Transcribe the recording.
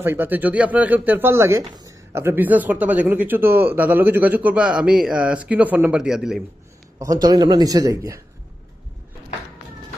পাইবা। যদি আপনার কেউ তেরফাল লাগে, আপনার বিজনেস করতে বা যে কোনো কিছু, তো দাদার লগে যোগাযোগ করবা। আমি স্ক্রিনও ফোন নাম্বার দিয়া দিলাম। এখন চলেন, আমরা নিচে যাই গিয়া।